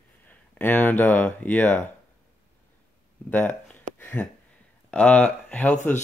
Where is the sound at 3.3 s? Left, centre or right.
Left.